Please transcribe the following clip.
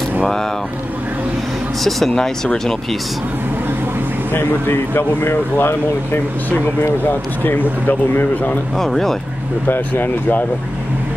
Wow. It's just a nice original piece. Came with the double mirrors. A lot of them only came with the single mirrors on it. This came with the double mirrors on it. Oh, really? For the passenger and the driver.